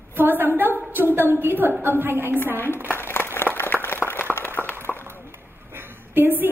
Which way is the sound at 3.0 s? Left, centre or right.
Left.